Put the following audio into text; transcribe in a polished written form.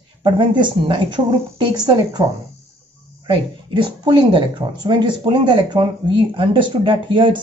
But when this nitro group takes the electron, right, it is pulling the electron. So when it is pulling the electron, we understood that here it's